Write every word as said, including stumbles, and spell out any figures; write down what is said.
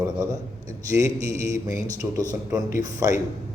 പറയുന്നത് J E E Mains two thousand twenty five.